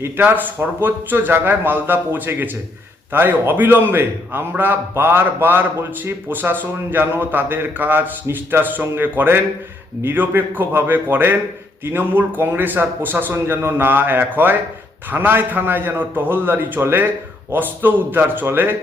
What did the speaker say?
এটার সর্বোচ্চ জায়গায় মালদা পৌঁছে গেছে। তাই অবিলম্বে আমরা বারবার বলছি, প্রশাসন যেন তাদের কাজ নিষ্ঠার সঙ্গে করেন, নিরপেক্ষভাবে করেন। তৃণমূল কংগ্রেস আর প্রশাসন যেন না এক হয়, থানায় থানায় যেন টহলদারি চলে, অস্ত্র উদ্ধার চলে।